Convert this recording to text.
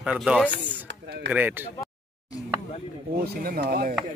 Firdaus, great. اوہ سی نا نال۔